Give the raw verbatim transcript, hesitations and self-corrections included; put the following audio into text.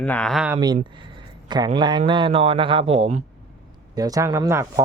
หนา ห้า มิล แข็งแรงแน่นอนนะครับผม เดี๋ยวชั่งน้ำหนักพ